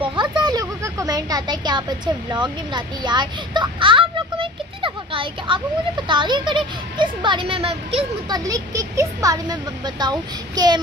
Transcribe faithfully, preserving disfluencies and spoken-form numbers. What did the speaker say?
बहुत सारे लोगों का कमेंट आता है कि आप अच्छे व्लॉग नहीं बनाती यार, तो आप लोग को मैं कितनी दफ़ा कहा है कि आप लोग मुझे बता दिया करें किस बारे में मैं किस मुतल्लिक के किस बारे में बताऊँ कि।